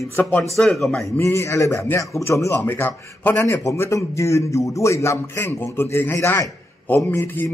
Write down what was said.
สปอนเซอร์ก็ไม่มีอะไรแบบเนี้ยคุณผู้ชมนึกออกไหมครับเพราะนั้นเนี่ยผมก็ต้องยืนอยู่ด้วยลำแข้งของตนเองให้ได้ผมมีทีม